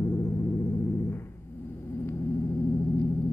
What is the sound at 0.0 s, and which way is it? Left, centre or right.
Music, left.